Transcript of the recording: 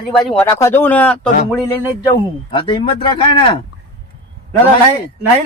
આજુબાજુ રાખવા જઉં ને તો ડુંગળી લઈને જ જઉં હું. હા, તો હિંમત રખાય ને. ના, ના, નહીં નહીં.